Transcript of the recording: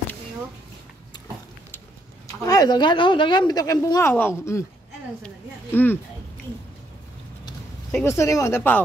Ay, daghan oh, daghan bitaw kay bunga wow. Sige, gusto nimo dapaw.